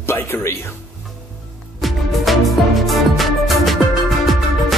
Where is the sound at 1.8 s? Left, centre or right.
Centre.